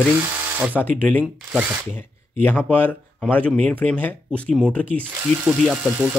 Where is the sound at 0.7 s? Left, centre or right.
Left.